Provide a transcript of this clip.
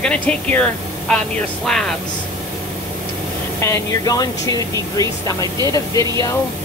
You're going to take your slabs and you're going to degrease them. I did a video.